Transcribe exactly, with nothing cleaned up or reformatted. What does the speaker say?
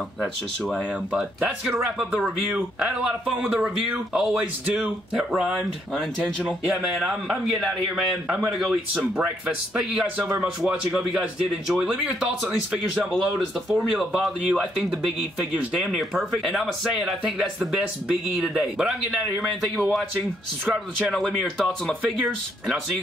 That's just who I am. But that's going to wrap up the review. I had a lot of fun with the review. Always do. That rhymed. Unintentional. Yeah, man, I'm, I'm getting out of here, man. I'm going to go eat some breakfast. Thank you guys so very much for watching. Hope you guys did enjoy. Leave me your thoughts on these figures down below. Does the formula bother you? I think the Big E figure's damn near perfect, and I'ma say it, I think that's the best Big E today. But I'm getting out of here, man. Thank you for watching. Subscribe to the channel. Leave me your thoughts on the figures, and I'll see you